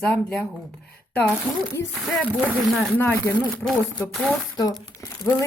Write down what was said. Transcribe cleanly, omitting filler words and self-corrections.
Для губ. Так, ну і все, боже, Надя, ну просто, просто.